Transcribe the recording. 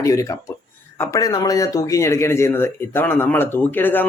ഒരു കപ്പ്. അപ്പോഴേ നമ്മൾ ഞാൻ തൂക്കി എടുക്കുകയാണ് ചെയ്യുന്നത്. ഇത്തവണ നമ്മൾ തൂക്കിയെടുക്കാൻ.